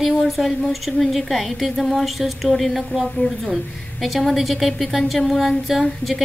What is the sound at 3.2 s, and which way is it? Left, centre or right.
Speech, left.